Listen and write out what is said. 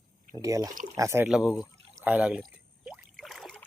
गेला. या साईडला बघू काय लागले ते.